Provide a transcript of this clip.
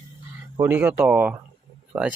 พวกนี้ก็ต่อสาย